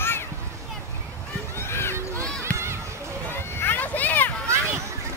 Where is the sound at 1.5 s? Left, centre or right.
Left.